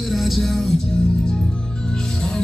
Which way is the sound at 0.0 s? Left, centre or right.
Centre.